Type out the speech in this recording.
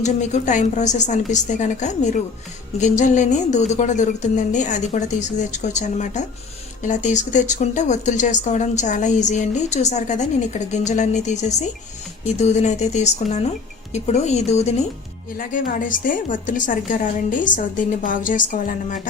కొంచెం మీకు time process అనిపిస్తే కనుక మీరు గింజలు లేని దూది కూడా దొరుకుతుందండి, అది కూడా తీసుకు తెచ్చుకోవచ్చు అనమాట. ఇలా తీసుకు తెచ్చుకుంటే ఒత్తులు చేసుకోవడం చాలా ఈజీ అండి. చూసారు కదా, నేను ఇక్కడ గింజలన్నీ తీసేసి ఈ దూదిని అయితే తీసుకున్నాను. ఇప్పుడు ఈ దూదిని ఇలాగే వాడేస్తే ఒత్తులు సరిగ్గా రావండి. సో దీన్ని బాగు చేసుకోవాలన్నమాట.